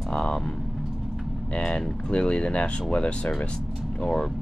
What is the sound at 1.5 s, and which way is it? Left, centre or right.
Speech, left.